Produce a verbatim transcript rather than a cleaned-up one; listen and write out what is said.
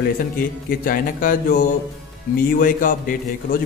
की कि चाइना का जो M I U I का अपडेट है, क्लोज।